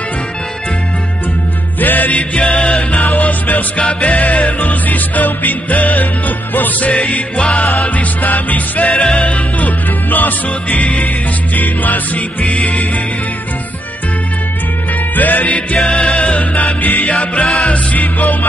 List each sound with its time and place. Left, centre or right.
1.8 s music: left; by 2.8 s centre
3.2 s music: left
7.3 s music: centre
7.9 s music: left
8.9 s music: left
15.1 s music: left; by 16.2 s centre
16.2 s music: left
17.1 s music: left
17.9 s music: left